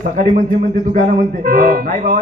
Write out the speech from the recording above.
सकाळी म्हणते म्हणते तू गाणं म्हणते. हो. नाही बाबा.